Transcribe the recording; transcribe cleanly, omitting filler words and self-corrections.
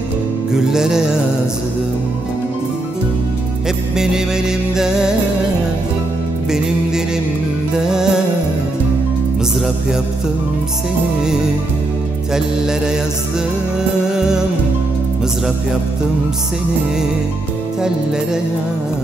Güllere yazdım. Hep benim elimde, benim dilimde. Mızrap yaptım seni, tellere yazdım. Mızrap yaptım seni, tellere yazdım.